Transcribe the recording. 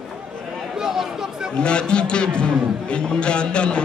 Ladi Kopu Nganda.